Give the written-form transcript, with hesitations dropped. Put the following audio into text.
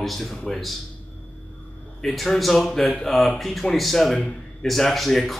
These different ways. It turns out that P27 is actually a